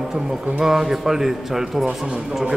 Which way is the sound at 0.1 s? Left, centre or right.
Centre.